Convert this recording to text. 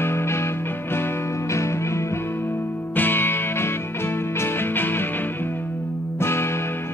(no speech)